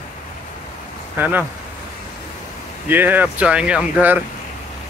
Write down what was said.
है ना। ये है, अब जाएंगे हम घर।